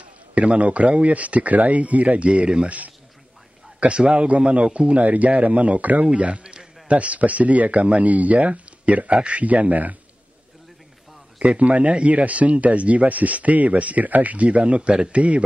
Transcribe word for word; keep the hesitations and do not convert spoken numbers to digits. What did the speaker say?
ir mano kraujas tikrai yra gėrimas. Kas valgo mano kūną ir geria mano kraują, tas pasilieka manyje ir aš jame. Kaip mane yra siuntęs gyvasis tėvas ir aš gyvenu per tėvą,